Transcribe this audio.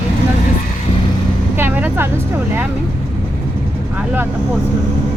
इथनंच दिसत. कॅमेरा चालूच ठेवलाय आम्ही. आलो आता, पोचलो.